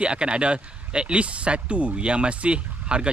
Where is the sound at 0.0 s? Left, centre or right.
Right.